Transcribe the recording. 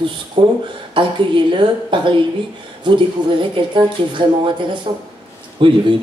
Bouscon, accueillez-le, parlez-lui, vous découvrirez quelqu'un qui est vraiment intéressant. Oui, il y avait une